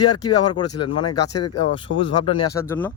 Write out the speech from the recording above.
আর কি ব্যবহার করেছিলেন, মানে গাছের সবুজ ভাবটা নিয়ে আসার জন্য?